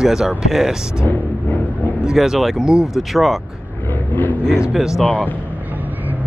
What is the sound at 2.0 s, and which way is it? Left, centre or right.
Speech, centre.